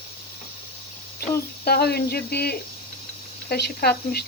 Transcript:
Tuz daha önce bir kaşık atmıştım.